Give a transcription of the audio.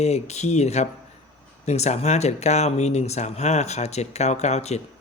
ขคี่นะครับ13579 มี 135ขาด7997